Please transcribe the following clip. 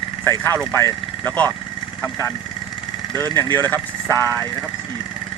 ใส่ข้าวลงไป แล้วก็ทำการ เดินอย่างเดียวเลยครับสายนะครับฉีด